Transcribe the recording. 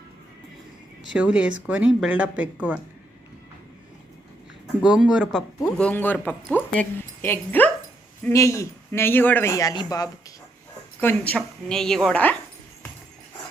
చెవులు వేసుకొని బిల్డప్ ఎక్కువ. గోంగూర పప్పు, ఎగ్, నెయ్యి కూడా వేయాలి బాబుకి కొంచెం నెయ్యి కూడా.